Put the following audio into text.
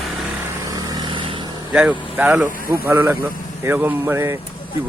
যাই হোক, দাঁড়ালো, খুব ভালো লাগলো। এরকম মানে কি।